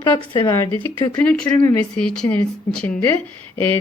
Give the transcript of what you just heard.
Toprak sever dedik. Kökünün çürümemesi için de.